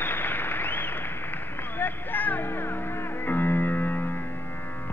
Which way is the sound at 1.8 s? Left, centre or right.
Left.